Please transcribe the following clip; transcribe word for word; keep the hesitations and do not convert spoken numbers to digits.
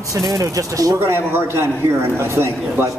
Sununu just a We're going to have a hard time hearing, I think, but.